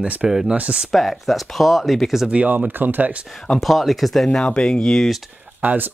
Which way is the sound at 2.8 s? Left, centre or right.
Right.